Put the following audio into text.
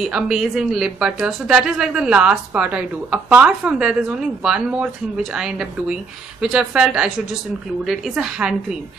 Amazing lip butter. So that is like the last part I do. Apart from that, there's only one more thing which I end up doing, which I felt I should just include it, is a hand cream.